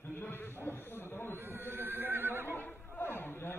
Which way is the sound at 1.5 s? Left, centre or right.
Right.